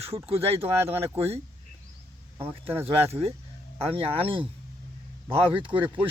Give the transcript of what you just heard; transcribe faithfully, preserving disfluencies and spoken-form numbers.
শুটকু যাই দোকানে দোকানে কহি, আমাকে তারা জোড়া তুলে আমি আনি ভাবিত করে।